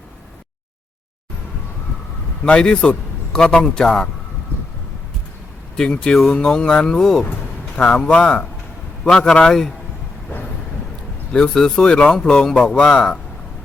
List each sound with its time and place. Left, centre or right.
2.4 s a man's voice: centre
5.7 s speech: centre
11.3 s speech: centre